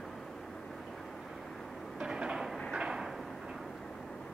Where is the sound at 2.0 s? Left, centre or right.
Centre.